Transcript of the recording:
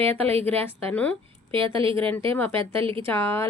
పీతలు ఎగురేస్తాను. పీతలు ఎగురంటే మా పెద్దల్లికి చాలా.